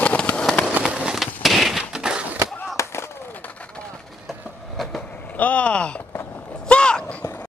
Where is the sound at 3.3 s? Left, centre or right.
Left.